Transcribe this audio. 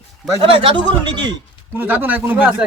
ভাই। এ ভাই, জাদু করুন নাকি? কোনো জাদু নাই, কোনো ম্যাজিক।